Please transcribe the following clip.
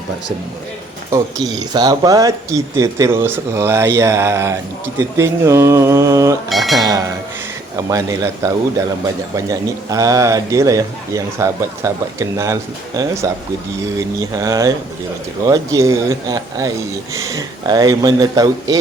Semua. Okey, sahabat, kita terus layan. Kita tengok. Manalah tahu dalam banyak-banyak ni adalah ya yang sahabat-sahabat kenal. Ha, siapa dia ni ha? Boleh roger-roger. Hai. Hai, mana tahu.